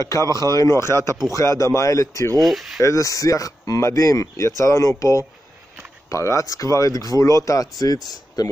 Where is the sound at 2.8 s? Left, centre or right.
Left.